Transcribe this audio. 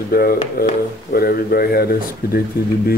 About what everybody had us predicted to be.